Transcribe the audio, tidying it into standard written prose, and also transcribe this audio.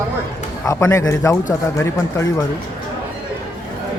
आपण घरी जाऊच आता, घरी पण तळी भरू.